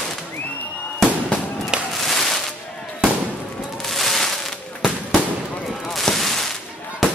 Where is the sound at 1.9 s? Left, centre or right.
Centre.